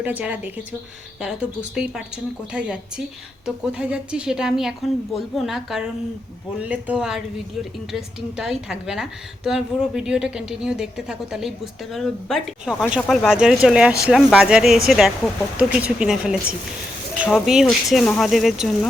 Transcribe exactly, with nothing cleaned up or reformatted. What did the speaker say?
যারা দেখেছো তারা তো বুঝতেই পারছো আমি কোথায় যাচ্ছি। তো কোথায় যাচ্ছি সেটা আমি এখন বলবো না, কারণ বললে তো আর ভিডিওর ইন্টারেস্টিংটাই থাকবে না। তোমার পুরো ভিডিওটা কন্টিনিউ দেখতে থাকো, তাহলেই বুঝতে পারবে। বাট সকাল সকাল বাজারে চলে আসলাম। বাজারে এসে দেখো কত কিছু কিনে ফেলেছি, সবই হচ্ছে মহাদেবের জন্য।